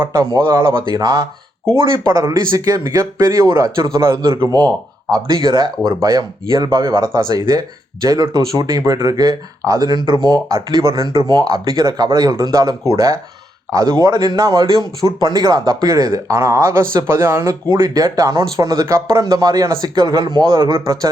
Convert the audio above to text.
மோதலால் பார்த்தீங்கன்னா கூலி படம் ரிலீஸுக்கே மிகப்பெரிய ஒரு அச்சுறுத்தலாக இருந்திருக்குமோ அப்படிங்கிற ஒரு பயம் இயல்பாகவே வரத்தான் செய்யுது. ஜெயிலர் 2 ஷூட்டிங் போயிட்டுருக்கு, அது நின்றுமோ, அட்லி படம் நின்றுமோ அப்படிங்கிற கவலைகள் இருந்தாலும் கூட அது கூட நின்னா மறுபடியும் ஷூட் பண்ணிக்கலாம், தப்பு கிடையாது. ஆனால் ஆகஸ்ட் 14 கூலி டேட்டை அனௌன்ஸ் பண்ணதுக்கப்புறம் இந்த மாதிரியான சிக்கல்கள், மோதல்கள், பிரச்சனை.